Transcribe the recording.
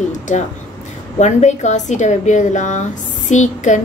Theta. 1 by cos theta எப்படி எழுதலாம்? சீக்கன்.